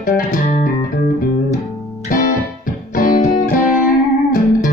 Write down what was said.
(no speech)